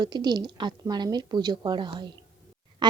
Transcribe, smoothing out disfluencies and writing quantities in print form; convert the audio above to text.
প্রতিদিন আত্মারামের পুজো করা হয়।